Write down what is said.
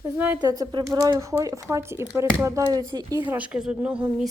Ви знаєте, я це прибираю в хаті і перекладаю ці іграшки з одного місця.